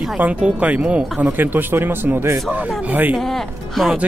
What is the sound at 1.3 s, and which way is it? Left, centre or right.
Speech, right.